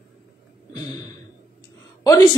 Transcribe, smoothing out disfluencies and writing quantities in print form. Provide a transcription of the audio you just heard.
Ó ní.